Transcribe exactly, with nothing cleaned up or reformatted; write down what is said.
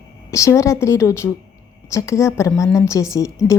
శివరాత్రి రోజు చక్కగా పరమాన్నం చేసి.